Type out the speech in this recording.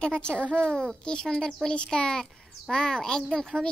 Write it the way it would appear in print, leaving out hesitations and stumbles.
দেখতে পাচ্ছ, ওহো কি সুন্দর পুলিশ কার, ওয়াও একদম খুবই।